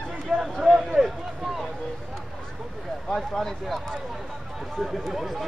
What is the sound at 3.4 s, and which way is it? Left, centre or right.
Speech, centre.